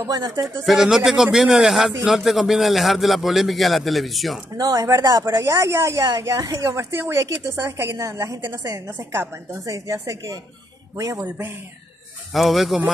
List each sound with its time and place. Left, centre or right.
0.0 s speech: right
0.7 s a man's voice: centre
4.6 s a woman's voice: right
6.0 s a woman's voice: right
8.9 s a woman's voice: right
9.5 s a woman's voice: right
11.1 s a woman's voice: right
12.3 s a man's voice: centre